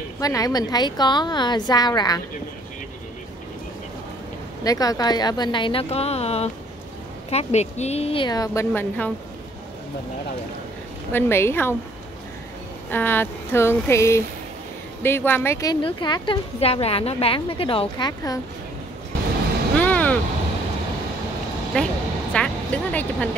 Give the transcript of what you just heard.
Mới nãy mình thấy có Zara. Để coi coi ở bên đây nó có khác biệt với bên mình không? Mình ở đâu vậy? Bên Mỹ không? À, thường thì đi qua mấy cái nước khác đó, Zara nó bán mấy cái đồ khác hơn. Đây, xã đứng ở đây chụp hình.